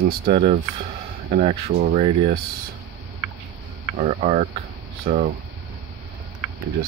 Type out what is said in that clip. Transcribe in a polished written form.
Instead of an actual radius or arc, so you just